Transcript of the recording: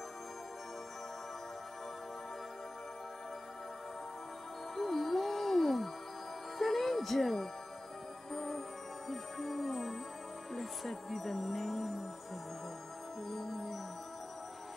Oh, Mom, it's an angel. Oh, he's gone. Blessed be the name of the Lord. Amen.